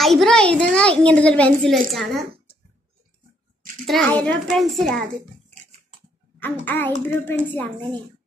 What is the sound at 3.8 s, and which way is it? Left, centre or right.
A child's voice, centre.